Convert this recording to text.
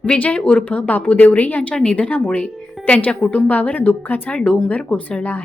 विजय उर्फ बापू देवरे यांच्या निधनामुळे त्यांच्या कुटुंबावर दुःखाचा डोंगर कोसळला आहे.